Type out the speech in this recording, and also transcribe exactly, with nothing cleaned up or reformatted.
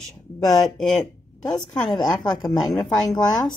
But it does kind of act like a magnifying glass.